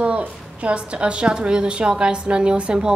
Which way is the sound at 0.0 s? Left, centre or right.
Right.